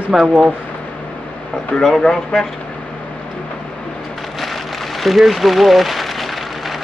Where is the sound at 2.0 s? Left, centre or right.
Centre.